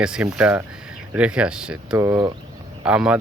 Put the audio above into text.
সিমটা রেখে আসছে। তো।